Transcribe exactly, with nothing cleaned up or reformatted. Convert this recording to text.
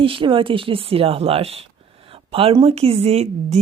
Ateşli ve ateşli silahlar, parmak izi.